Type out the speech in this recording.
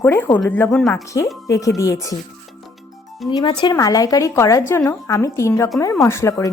করে হলুদ লবণ মাখিয়ে রেখে দিয়েছি। চিংড়ি মাছের মালাইকারি করার জন্য আমি তিন রকমের মশলা করে।